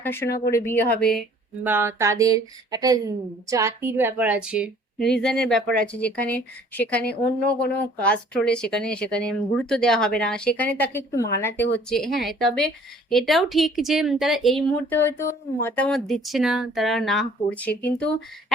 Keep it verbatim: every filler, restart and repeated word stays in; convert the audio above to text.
দেখাশোনা করে বিয়ে হবে, বা তাদের একটা জাতির ব্যাপার আছে, রিলিজনের ব্যাপার আছে, যেখানে সেখানে অন্য কোনো কাস্ট হলে সেখানে সেখানে গুরুত্ব দেওয়া হবে না, সেখানে তাকে একটু মানাতে হচ্ছে। হ্যাঁ, তবে এটাও ঠিক যে তারা এই মুহূর্তে হয়তো মতামত দিচ্ছে না, তারা না করছে, কিন্তু।